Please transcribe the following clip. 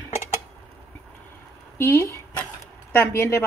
Y también le